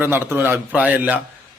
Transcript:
നടത്തുന്ന ഒരു അഭിപ്രായമല്ല.